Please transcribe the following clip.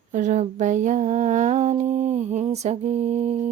রব্বায়ানি সগীরা।